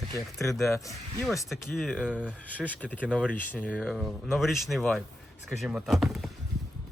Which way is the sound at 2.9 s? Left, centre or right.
Centre.